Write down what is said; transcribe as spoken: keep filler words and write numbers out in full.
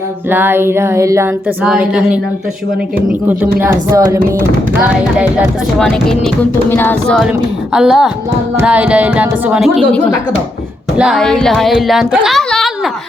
লা ইলাহা ইল্লা আনতা সুবহানাকা ইন্নী আনতা সুবহানাকা ইন্নী কুনতু মিনাজ জালিমিন। লা ইলাহা ইল্লা আনতা সুবহানাকা ইন্নী কুনতু মিনাজ জালিমিন। আল্লাহ, লা ইলাহা ইল্লা আনতা সুবহানাকা ইন্নী ধাক্কা দাও। লা ইলাহা ইল্লা আনতা। আল্লাহ আল্লাহ।